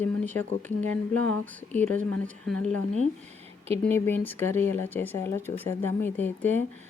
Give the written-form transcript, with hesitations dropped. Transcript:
Manisha cooking and blogs. ఈరోజు మన ఛానల్లోని kidney beans curry ఎలా చేసేయాలో చూసేద్దాము. ఇదైతే